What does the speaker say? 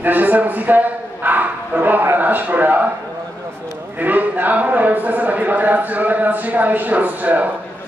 Takže se musíte... To byla hrana, škoda. Kdyby náhodou jste se taky dvakrát střelil, tak nás čeká ještě rozstřel.